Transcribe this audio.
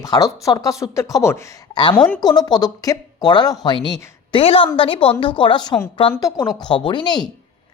ভারত সরকার সূত্রের খবর, এমন কোনো পদক্ষেপ করা হয়নি। তেল আমদানি বন্ধ করা সংক্রান্ত কোনো খবরই নেই।